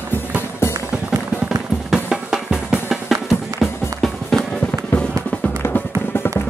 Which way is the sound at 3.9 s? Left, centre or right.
Centre.